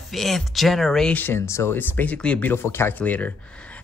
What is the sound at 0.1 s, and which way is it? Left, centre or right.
Speech, centre.